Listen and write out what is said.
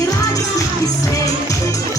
Радісних пісень.